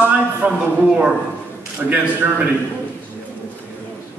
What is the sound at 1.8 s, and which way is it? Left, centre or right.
Speech, centre.